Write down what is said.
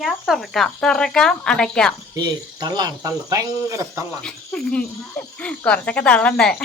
തുറക്കാം, തുറക്കാം, അടയ്ക്കാം. ഏയ് തള്ളാണ്, തള്ളു, ഭയങ്കര തള്ളാണ്. കുറച്ചൊക്കെ തള്ളണ്ടേ?